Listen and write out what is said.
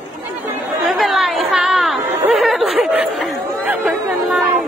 ไม่เป็นไรค่ะ ไม่เป็นไร ไม่เป็นไร